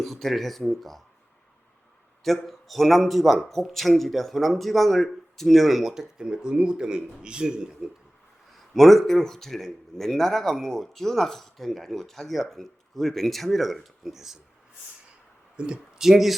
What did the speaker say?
후퇴를 했습니까? 즉 호남지방, 곡창지대 호남지방을 점령을 못했기 때문에 그 누구 때문입니까? 이순신 장군 때문에. 못했기 때문에 후퇴를 한 겁니다. 명나라가 뭐 지어놔서 후퇴한 게 아니고 자기가 그걸 병참이라 그러죠, 군대에서. 근데 징기스